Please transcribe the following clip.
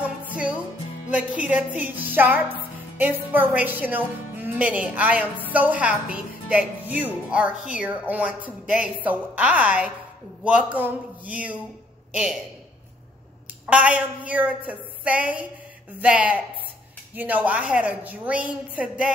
Welcome to Laketta T. Sharp's Inspirational Minute. I am so happy that you are here on today. So I welcome you in. I am here to say that, you know, I had a dream today.